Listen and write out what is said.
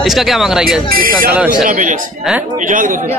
इसका क्या मांग रहा है? इसका कलर अच्छा है।